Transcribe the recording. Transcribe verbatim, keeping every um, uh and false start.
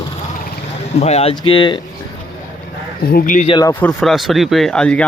ভাই, আজকে হুগলি জেলা ফুরফুরা শরীফে আজকে।